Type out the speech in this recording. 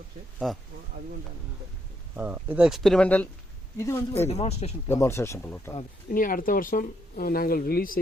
ആ. അതുകൊണ്ടാണ്. ആ, ഇത് എക്സ്പെരിമെന്റൽ. ഇത് வந்து டெமான்ஸ்ட்ரேஷன். ഡെമോൺസ്ട്രേഷൻ പ്ലോട്ടാണ്. இனி அடுத்த வருஷம் நாங்கள் ரிலீஸ்.